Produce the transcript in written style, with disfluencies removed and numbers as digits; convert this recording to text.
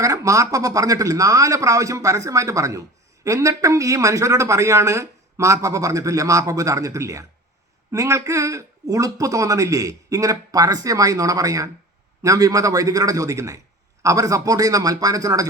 പകരം മാർപ്പാപ്പ പറഞ്ഞിട്ടില്ല. 4 പ്രാവശ്യം പരസ്യമായിട്ട് പറഞ്ഞു. എന്നിട്ടും ഈ മനുഷ്യരോട് പറയാണ് മാർപ്പാപ്പ പറഞ്ഞിട്ടില്ല, മാർപ്പാപ്പ ഇത് അറിഞ്ഞിട്ടില്ല. നിങ്ങൾക്ക് ഉളുപ്പ് തോന്നണില്ലേ ഇങ്ങനെ പരസ്യമായി നുണ പറയാൻ? ഞാൻ വിമത വൈദികരോട് ചോദിക്കുന്നേ, അവർ സപ്പോർട്ട് ചെയ്യുന്ന മൽപ്പാനച്ചനോട്.